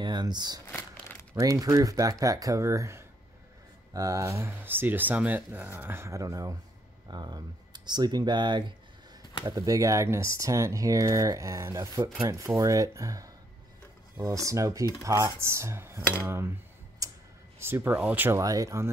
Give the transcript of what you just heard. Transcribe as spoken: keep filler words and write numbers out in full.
Hands, rainproof backpack cover, uh, Sea to Summit, uh, I don't know, um, sleeping bag. Got the Big Agnes tent here and a footprint for it. A little Snow Peak pots. Um, super ultralight on